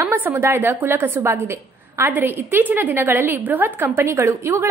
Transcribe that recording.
ನಮ್ಮ ಸಮುದಾಯದ ಕುಲಕಸುಬಾಗಿದೆ. ಆದರೆ ಇತ್ತೀಚಿನ ದಿನಗಳಲ್ಲಿ ಬೃಹತ್ ಕಂಪನಿಗಳು ಇವುಗಳ.